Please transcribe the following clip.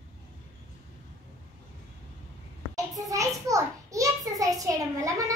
Exercise 4. ఈ exercise చేయడం వల్ల మన